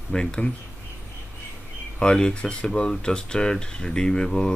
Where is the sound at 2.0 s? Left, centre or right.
Centre.